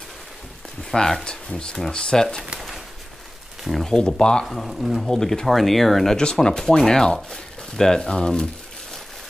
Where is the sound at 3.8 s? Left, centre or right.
Left.